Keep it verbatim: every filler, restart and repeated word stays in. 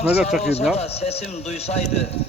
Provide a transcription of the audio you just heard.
Nerede çekeyim ya? Da sesim duysaydı.